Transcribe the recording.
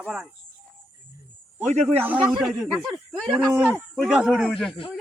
ওই দেখো, আবার উঠাইতেছে। ওই গাছ, ওই দেখো।